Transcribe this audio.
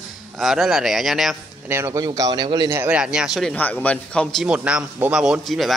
Rất là rẻ nha anh em. Anh em nào có nhu cầu anh em có liên hệ với Đạt nha. Số điện thoại của mình 0915 434 973.